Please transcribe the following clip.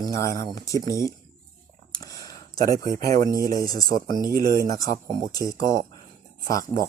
ง่ายนะครับผมคลิปนี้ จะได้เผยแพร่วันนี้เลยสดๆวันนี้เลยนะครับ ผมโอเคก็ ฝากบอก